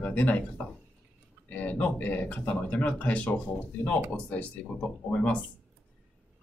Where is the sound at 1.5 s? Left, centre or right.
Left.